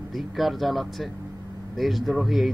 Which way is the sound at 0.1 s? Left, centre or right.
Centre.